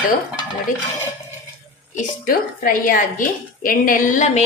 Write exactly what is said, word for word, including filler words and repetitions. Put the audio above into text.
ನೋಡಿ, ಇಷ್ಟು ಫ್ರೈ ಆಗಿ ಎಣ್ಣೆಲ್ಲ.